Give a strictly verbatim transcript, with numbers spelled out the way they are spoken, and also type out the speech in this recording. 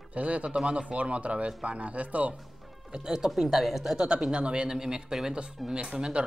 Eso ya está tomando forma otra vez, panas. Esto, esto, esto pinta bien, esto, esto está pintando bien. Mi, mi experimento, mi experimento.